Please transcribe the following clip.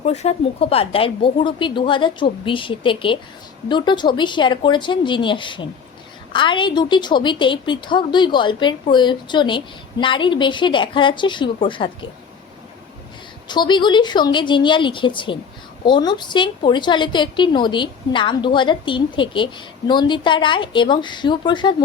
প্রসাদ মুখোপাধ্যায়ের বহুরূপী 2024 থেকে দুটো ছবি শেয়ার করেছেন জিনিয়া সেন। আর এই দুটি ছবিতেই পৃথক দুই গল্পের প্রয়োজনে নারীর বেশে দেখা যাচ্ছে শিবপ্রসাদকে। ছবিগুলির সঙ্গে জিনিয়া লিখেছেন, অনুপ সিং পরিচালিত একটি নদীর নাম 2003 থেকে নন্দিতা রায় এবং শিবপ্রসাদ।